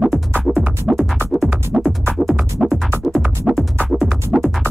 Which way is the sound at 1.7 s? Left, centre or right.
Right.